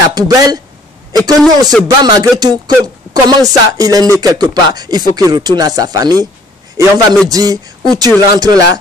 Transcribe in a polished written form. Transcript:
La poubelle, et que nous on se bat malgré tout, que comment ça il est né quelque part, il faut qu'il retourne à sa famille. Et on va me dire, où tu rentres là,